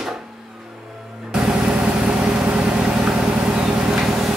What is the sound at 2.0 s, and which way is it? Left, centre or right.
Vehicle, centre.